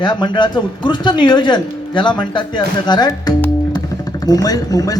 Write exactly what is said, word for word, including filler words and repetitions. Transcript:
या मंडळाचं उत्कृष्ट नियोजन ज्याला म्हणतात ते असं, कारण मुंबई मुंबई.